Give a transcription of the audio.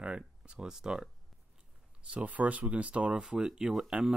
Alright, so let's start. So first we're going to start off with your